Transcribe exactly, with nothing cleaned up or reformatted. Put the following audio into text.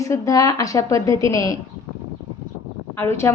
सुद्धा अशा पद्धतीने आळूच्या.